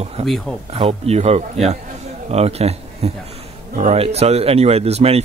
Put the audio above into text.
We hope. Hope you hope. Yeah. Okay. Yeah. All right. So anyway, there's many.